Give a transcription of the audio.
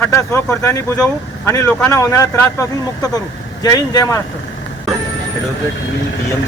खड्डा स्वखर्चाने बुजवू आणि लोकांना होणाऱ्या त्रासपासून मुक्त करू. जय हिंद, जय महाराष्ट्र. ॲडव्होकेट मी BM.